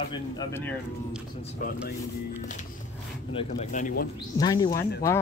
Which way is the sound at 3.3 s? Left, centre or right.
Left.